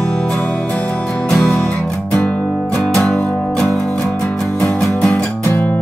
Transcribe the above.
(no speech)